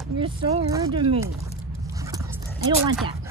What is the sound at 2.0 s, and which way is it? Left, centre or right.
Dog, centre.